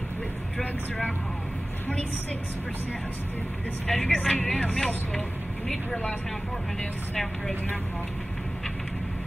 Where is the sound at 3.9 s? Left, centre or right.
Left.